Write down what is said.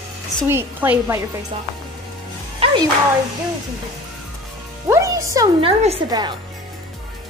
Sweet, play bite your face off. How are you, Holly? Give me some. What are you so nervous about?